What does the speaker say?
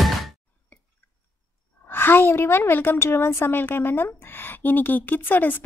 Hi everyone, welcome to Ruvan சமையல் கைமணம். இன்றைக்கி கிட்ஸோட